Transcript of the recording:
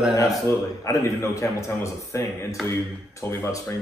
Absolutely. I didn't even know Campbeltown was a thing until you told me about Spring.